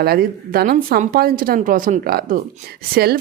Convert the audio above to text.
అది ధనం సంపాదించడం కోసం కాదు, సెల్ఫ్.